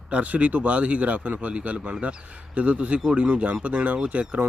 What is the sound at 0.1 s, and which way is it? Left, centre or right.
Speech, right.